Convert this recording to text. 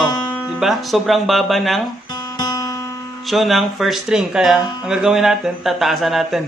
Diba? Sobrang baba ng tune ng first string. Kaya, ang gagawin natin, tataasan natin.